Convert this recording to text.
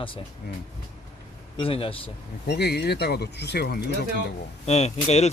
놨어요. 응. 무슨 얘기인지 아시죠? 고객이 이랬다가도 주세요 하면 이거 줘본다고. 네, 그러니까 예를.